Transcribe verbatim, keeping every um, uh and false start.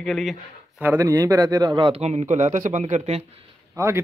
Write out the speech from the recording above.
के लिए। सारा दिन यहीं पे रहते हैं, रात को हम इनको लाता से बंद करते हैं। आगे।